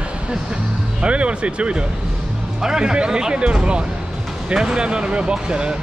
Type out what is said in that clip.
I really want to see Tui do it. I reckon He's been doing them a lot. He hasn't done on a real box yet, I don't